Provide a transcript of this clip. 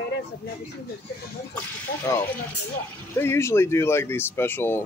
It is. I've never seen those different ones. Oh. They usually do like these special.